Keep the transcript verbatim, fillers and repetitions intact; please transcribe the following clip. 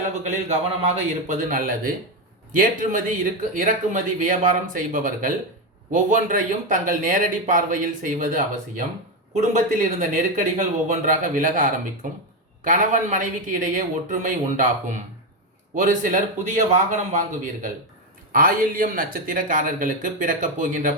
செலவுகளில் கவனமாக இருப்பது நல்லது. ஏற்றுமதி இருக்கு இறக்குமதி வியாபாரம் செய்பவர்கள் ஒவ்வொன்றையும் தங்கள் நேரடி பார்வையில் செய்வது அவசியம். குடும்பத்தில் இருந்த நெருக்கடிகள் ஒவ்வொன்றாக விலக ஆரம்பிக்கும். கணவன் மனைவிக்கு இடையே ஒற்றுமை உண்டாகும். ஒரு சிலர் புதிய வாகனம் வாங்குவீர்கள். ஆயில்யம் நட்சத்திரக்காரர்களுக்கு பிறக்கப் போகின்ற.